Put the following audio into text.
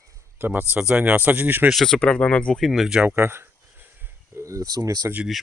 Temat sadzenia. Sadziliśmy jeszcze co prawda na dwóch innych działkach. W sumie sadziliśmy.